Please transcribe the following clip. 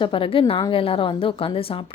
பிறகு நாங்கள் எல்லோரும் வந்து உட்காந்து சாப்பிட்டு.